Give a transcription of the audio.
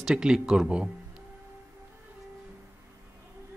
Click করব।